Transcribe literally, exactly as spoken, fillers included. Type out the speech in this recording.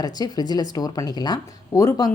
அரைச்சி ஃப்ரிட்ஜில் ஸ்டோர் பண்ணிக்கலாம். ஒரு பங்கு.